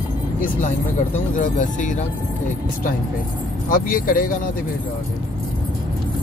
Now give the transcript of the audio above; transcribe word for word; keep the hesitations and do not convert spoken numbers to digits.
इस लाइन में करता हूँ ज़रा वैसे ही ना इस टाइम पे। अब ये करेगा ना तो फिर जाके।